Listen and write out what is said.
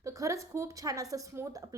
तर खरंच खूप छान असं स्मूथ आपलं.